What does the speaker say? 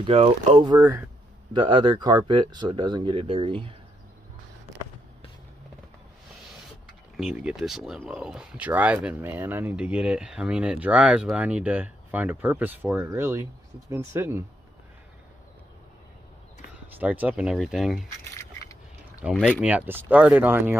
Go over the other carpet so it doesn't get it dirty. Need to get this limo driving, man. I need to get it. I mean, it drives, but I need to find a purpose for it, really. It's been sitting. Starts up and everything. Don't make me have to start it on you.